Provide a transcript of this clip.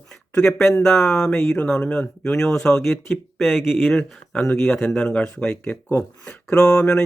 두 개 뺀 다음에 2로 나누면 요 녀석이 t 빼기 1 나누기가 된다는 걸 알 수가 있겠고, 그러면.